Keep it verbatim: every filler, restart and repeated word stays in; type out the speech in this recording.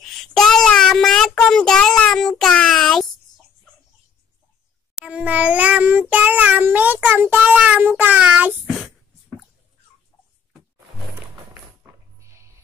Assalamualaikum dalam guys. Malam, assalamualaikum dalam guys.